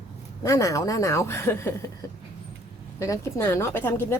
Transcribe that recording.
หน้าหนาวหน้าหนาว เจอกันคลิปหน้าเนาะไปทำกินได้